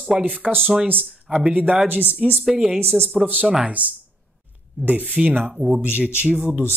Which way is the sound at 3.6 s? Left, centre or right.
Right.